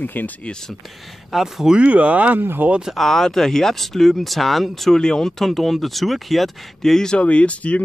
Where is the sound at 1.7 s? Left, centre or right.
Right.